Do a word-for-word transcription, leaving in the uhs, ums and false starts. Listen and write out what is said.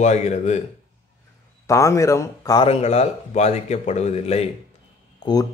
உருவாகிறது. தாமிரம் காரங்களால் பாதிக்கப்படுவதில்லை.